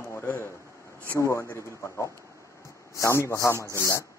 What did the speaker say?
ஒரு ஷூவை வந்து ரிவீல் பண்ணுறோம். டாமி பஹாமாஸ் இல்லை.